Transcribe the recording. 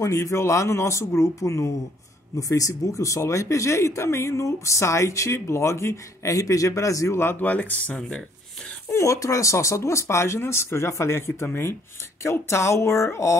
Disponível lá no nosso grupo no Facebook, o Solo RPG, e também no site blog RPG Brasil, lá do Alexander. Um outro, olha só, só duas páginas, que eu já falei aqui também, que é o Tower.